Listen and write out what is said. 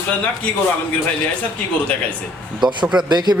না কি গরু আলমগীর ভাই নিয়ে আইছে আর কি গরু দেখাইছে। দর্শকরা দেখে।